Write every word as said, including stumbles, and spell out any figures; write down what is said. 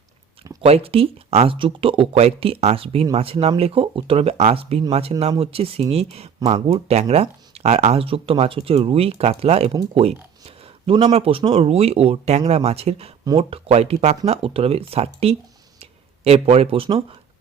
কয়েকটি আঁশযুক্ত ও কয়েকটি আঁশবিহীন মাছের নাম লেখো। উত্তর হবে আঁশবিহীন মাছের নাম হচ্ছে শিঙি, মাগুর, ট্যাংরা। আর আঁশযুক্ত মাছ হচ্ছে রুই, কাতলা এবং কই। দু নম্বর প্রশ্ন, রুই ও ট্যাংরা মাছের মোট কয়টি পাখনা? উত্তর হবে ষাটটি। এরপরে প্রশ্ন।